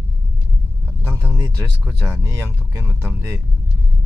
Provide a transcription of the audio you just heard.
An·tangtangni dress-ko jane iangtoken mitamde.